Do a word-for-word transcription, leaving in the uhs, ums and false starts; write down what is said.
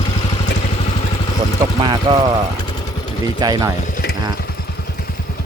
ฝนตกมาก็ ดีใจหน่อยนะฮะ